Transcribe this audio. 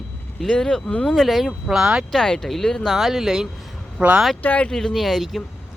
ഇല്ലൊരു 3 line ഫ്ലാറ്റായിട്ട്, ഇല്ലൊരു 4 line ഫ്ലാറ്റായിട്ട് ഇടുന്നതായിരിക്കും.